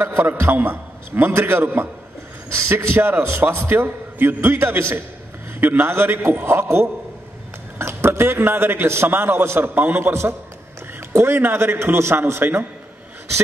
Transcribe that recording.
फरक फरक ठाउँमा मन्त्रीका रूपमा शिक्षा र स्वास्थ्य यो दुईटा विषय यो नागरिकको हक हो। प्रत्येक नागरिकले समान अवसर पाउनुपर्छ। कोही नागरिक ठुलो सानो छैन।